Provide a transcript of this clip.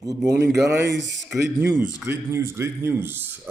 Good morning, guys. Great news, great news, great news.